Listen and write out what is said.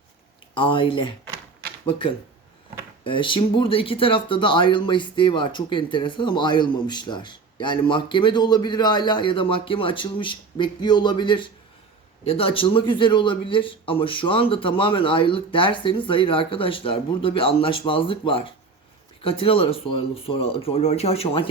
Aile. Bakın. Şimdi burada iki tarafta da ayrılma isteği var. Çok enteresan ama ayrılmamışlar. Yani mahkemede olabilir hala ya da mahkeme açılmış bekliyor olabilir. Ya da açılmak üzere olabilir. Ama şu anda tamamen ayrılık derseniz hayır arkadaşlar. Burada bir anlaşmazlık var. Bir Katinalara soralım.